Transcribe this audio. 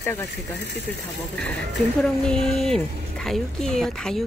이따가 제가 햇빛을 다 먹을 것 같아요. 김포롱님, 다육이에요. 다육.